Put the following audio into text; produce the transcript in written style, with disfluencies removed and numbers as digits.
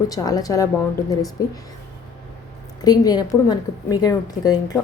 చాలా చాలా బాగుంటుంది రెసిపీ. క్రీమ్ లేనప్పుడు మనకు మీగడ ఉంటుంది కదా ఇంట్లో.